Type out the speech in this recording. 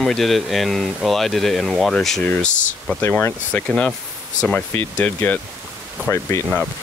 We did it in, well, I did it in water shoes, but they weren't thick enough, so my feet did get quite beaten up.